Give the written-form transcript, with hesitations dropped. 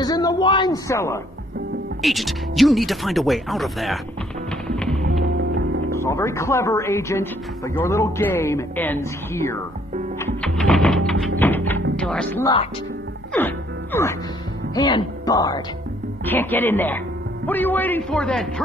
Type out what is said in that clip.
Is in the wine cellar. Agent, you need to find a way out of there. It's all very clever, Agent, but your little game ends here. Door's locked. And barred. Can't get in there. What are you waiting for then?